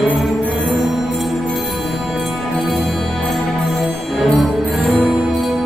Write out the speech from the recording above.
(no speech)